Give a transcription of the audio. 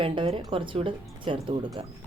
വേണ്ടവർ കുറച്ചുകൂടെ ചേർത്ത് കൊടുക്കുക.